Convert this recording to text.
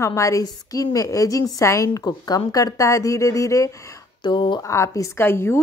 हमारे स्किन में ageing sign को कम करता है धीरे धीरे। तो आप इसका यूज।